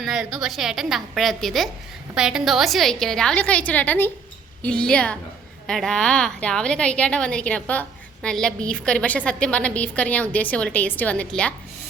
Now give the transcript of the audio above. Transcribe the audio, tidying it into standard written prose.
വന്നായിരുന്നു. പക്ഷേ ഏട്ടൻ അപ്പോഴെത്തിയത്. അപ്പോൾ ഏട്ടൻ ദോശ കഴിക്കണം. രാവിലെ കഴിച്ചോ ഏട്ടാ നീ? ഇല്ല എടാ, രാവിലെ കഴിക്കാണ്ടാ വന്നിരിക്കണം. അപ്പോൾ നല്ല ബീഫ് കറി. പക്ഷേ സത്യം പറഞ്ഞാൽ ബീഫ് കറി ഞാൻ ഉദ്ദേശിച്ച പോലെ ടേസ്റ്റ് വന്നിട്ടില്ല.